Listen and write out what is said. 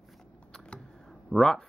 Rot.